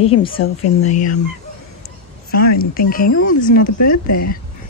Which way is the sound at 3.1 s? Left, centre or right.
Left.